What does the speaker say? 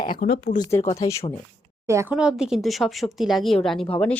এখনও পুরুষদের কথাই শোনে। তো এখনও অবধি কিন্তু সব শক্তি লাগিয়েও রানী ভবানী।